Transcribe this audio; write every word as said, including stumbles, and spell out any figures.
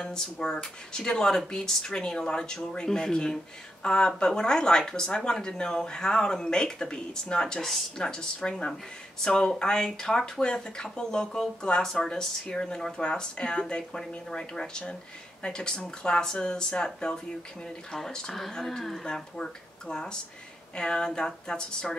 Work. She did a lot of bead stringing, a lot of jewelry Mm-hmm. making. Uh, but what I liked was I wanted to know how to make the beads, not just not just string them. So I talked with a couple local glass artists here in the Northwest, and they pointed me in the right direction. And I took some classes at Bellevue Community College to learn how to do lampwork glass, and that, that's what started.